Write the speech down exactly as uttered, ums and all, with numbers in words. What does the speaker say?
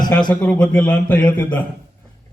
ಶಾಸಕರು ಬಂದಿಲ್ಲ ಅಂತ ಹೇಳ್ತಿದ್ದ.